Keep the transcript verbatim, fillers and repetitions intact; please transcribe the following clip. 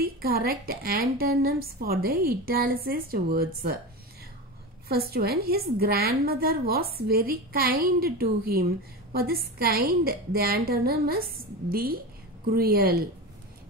The correct antonyms for the italicized words. First one, his grandmother was very kind to him. For this kind, the antonym is D, cruel.